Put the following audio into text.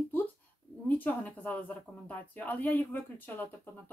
Тут нічого не казали за рекомендацію, але я їх виключила, типу, на